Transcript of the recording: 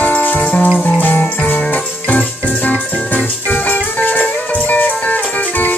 (no speech)